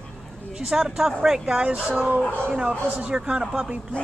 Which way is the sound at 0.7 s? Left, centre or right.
Centre.